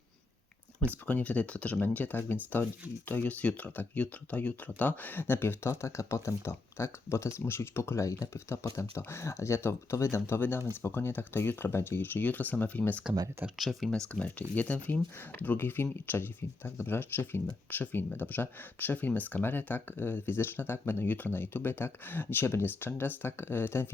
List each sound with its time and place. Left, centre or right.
1.0 s speech: left
13.1 s speech: centre
13.6 s speech: centre
14.1 s speech: centre